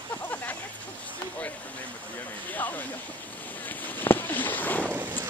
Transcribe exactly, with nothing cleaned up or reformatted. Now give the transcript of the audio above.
Oh nein, jetzt kommst du. Oh, jetzt nehmen wir die nicht. Ja, ja.